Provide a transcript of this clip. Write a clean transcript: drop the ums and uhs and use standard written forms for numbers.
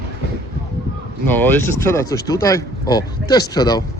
No, jeszcze sprzeda coś tutaj. O, też sprzedał.